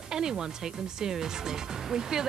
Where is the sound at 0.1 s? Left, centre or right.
Centre.